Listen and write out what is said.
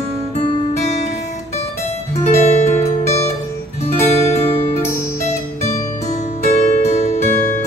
(no speech)